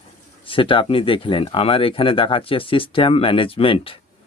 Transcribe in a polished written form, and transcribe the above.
সেটা আপনি দেখলেন। আমার এখানে দেখাচ্ছে সিস্টেম ম্যানেজমেন্ট।